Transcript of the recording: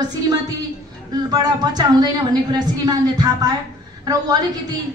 श्रीमतीबाट बच्चा हुँदैन भन्ने कुरा श्रीमानले थाहा पायो र ऊ अलिकति।